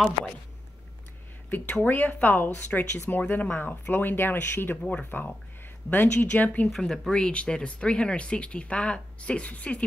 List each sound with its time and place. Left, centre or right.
1.5 s speech: left
5.1 s a sound: left
6.1 s speech: left
6.8 s speech: centre